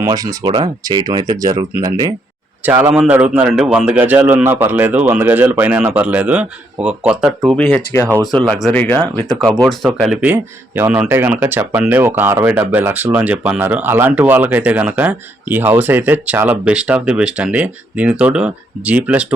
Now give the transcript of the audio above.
Promotions కూడా చేయటం అయితే జరుగుతుందండి. చాలామంది అడుగుతున్నారండి, 100 గజాలు ఉన్నా పర్లేదు, 100 గజాలు పైన అయినా పర్లేదు, ఒక కొత్త 2 BHK house లగ్జరీగా విత్ కబోర్డ్స్తో కలిపి ఏమన్నా ఉంటే కనుక చెప్పండి, ఒక 60-70 లక్షల్లో అని చెప్పి అన్నారు. అలాంటి వాళ్ళకైతే కనుక ఈ హౌస్ అయితే చాలా best of the best అండి. దీనితోడు G+2.